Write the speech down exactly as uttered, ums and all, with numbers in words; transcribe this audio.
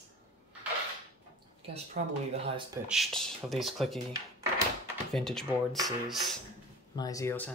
I guess probably the highest pitched of these clicky vintage boards is my Zio.